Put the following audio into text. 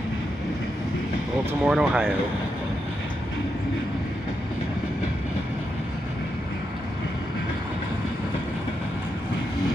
Baltimore and Ohio.